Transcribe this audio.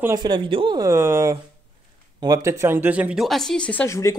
Qu'on a fait la vidéo, on va peut-être faire une deuxième vidéo. Ah si, c'est ça, je voulais.